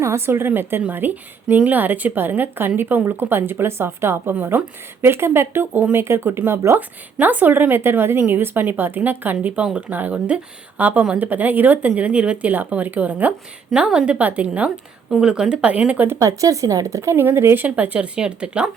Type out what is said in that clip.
நான் சொல்கிற மெத்தட் மாதிரி நீங்களும் அரைச்சி பாருங்கள். கண்டிப்பாக உங்களுக்கும் பஞ்சு போல் சாஃப்டாக ஆப்பம் வரும். Welcome back to homemaker Kuttima blogs. நான் சொல்கிற மெத்தட் வந்து நீங்கள் யூஸ் பண்ணி பார்த்தீங்கன்னா கண்டிப்பாக உங்களுக்கு நான் வந்து ஆப்பம் வந்து பார்த்தீங்கன்னா 25லேருந்து 27 ஆப்பம் வரைக்கும் வருங்க. நான் வந்து பார்த்தீங்கன்னா உங்களுக்கு வந்து எனக்கு வந்து பச்சரிசி நான் எடுத்திருக்கேன். நீங்கள் வந்து ரேஷன் பச்சரிசியும் எடுத்துக்கலாம்.